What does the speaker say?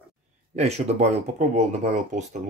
Я еще добавил, попробовал, добавил пол.